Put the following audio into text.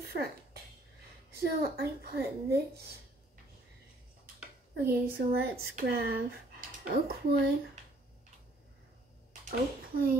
Front. So I put this. Okay, so let's grab oak wood, oak plank.